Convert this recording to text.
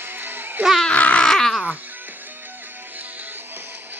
Yeah!